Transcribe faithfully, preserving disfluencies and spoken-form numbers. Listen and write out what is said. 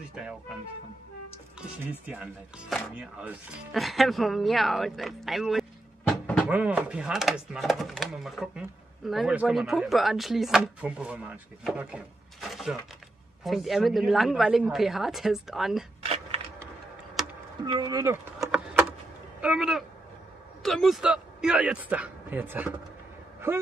Ich da ja auch gar nicht dran. Ich lese die Anleitung von mir aus. Von mir aus, wenn es sein muss. Wollen wir mal einen pH-Test machen? Wollen wir mal gucken? Nein, wir wollen die Pumpe anschließen. Pumpe wollen wir anschließen. Okay. So. Fängt er mit einem langweiligen pH-Test an. Da muss da. Ja, jetzt da. Jetzt da.